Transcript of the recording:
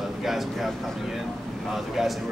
The guys we have coming in, the guys that were.